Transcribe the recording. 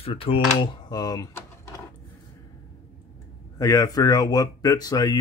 Tool. I gotta figure out what bits I